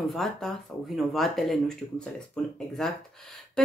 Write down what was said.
Vinovata sau vinovatele, nu știu cum să le spun exact,